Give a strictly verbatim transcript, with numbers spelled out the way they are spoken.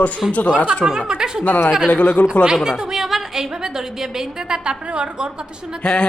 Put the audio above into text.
শুনছো তো? আচ্ছা শোনো ওর কথা আমার মোটেও শুনতে ইচ্ছে করে না না না, এগুলো এগুলো এগুলো খোলা যাবে না। এই যে তুমি আবার এইভাবে দড়ি দিয়ে বেঁধে তার তারপরে ওর ওর কথা শোনাচ্ছ। হ্যাঁ।